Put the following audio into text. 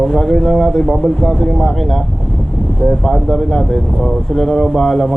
Ang gagawin lang natin, babalik natin yung makina. Then paanda rin natin. So sila na raw bahala.